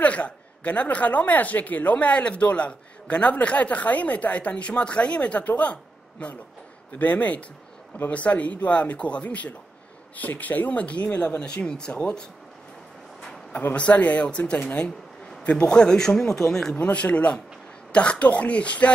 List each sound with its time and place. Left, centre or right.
0.0 s a woman's voice: left
13.5 s a man's voice: left
15.4 s speech: centre
16.8 s a woman's voice: left